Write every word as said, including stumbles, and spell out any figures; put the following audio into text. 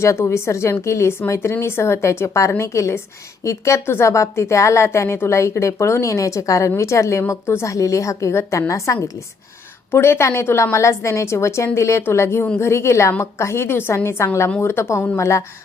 तू विसर्जन केलीस, मैत्रिणीसह त्याचे पारणे केलेस. इतक्यात तुझा बाप तिथे आला. त्याने तुला इकडे पळून येण्याचे कारण विचारले. मग तू झालेली हकीकत त्यांना सांगितलीस. पुढे त्याने तुला मलाच देण्याचे वचन दिले. तुला घेऊन घरी गेला. मग काही दिवसांनी चांगला मुहूर्त पाहून मला.